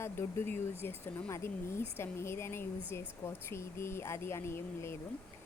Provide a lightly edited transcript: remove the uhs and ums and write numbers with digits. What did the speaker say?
దొడ్డుది use చేస్తున్నాం. అది మీ ఇష్టం, ఏదైనా యూజ్ చేసుకోవచ్చు, ఇది అది అని ఏం లేదు.